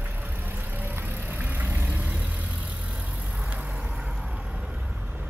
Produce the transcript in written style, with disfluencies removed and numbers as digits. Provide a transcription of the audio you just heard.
(no speech)